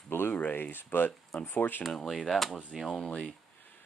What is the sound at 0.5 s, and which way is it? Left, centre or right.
Speech, left.